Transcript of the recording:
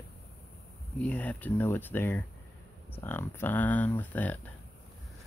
You have to know it's there. So I'm fine with that.